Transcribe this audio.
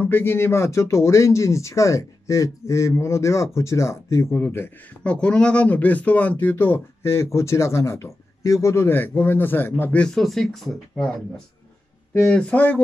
璧にまあちょっとオレンジに近いものではこちらということで、まあ、この中のベストワンというと、こちらかなということで、ごめんなさい。まあ、ベスト6があります。で、最後。